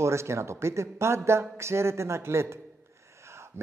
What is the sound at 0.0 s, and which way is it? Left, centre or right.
Speech, right.